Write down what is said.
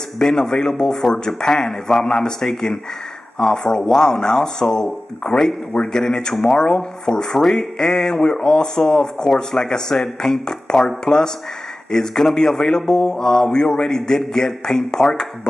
It's been available for Japan, if I'm not mistaken, for a while now. So great, we're getting it tomorrow for free. And we're also, of course, like I said, Paint Park Plus is gonna be available. We already did get Paint Park,